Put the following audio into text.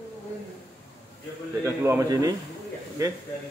Dia akan keluar macam ni. Okey.